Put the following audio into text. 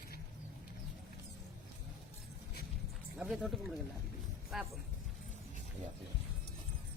அப்படியே தொட்டு கும்பிடுங்க. பாப்போம்.